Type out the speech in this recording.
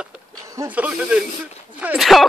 Sto cadendo. Stavo